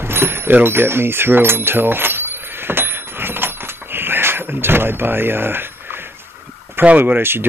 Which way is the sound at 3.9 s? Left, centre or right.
Right.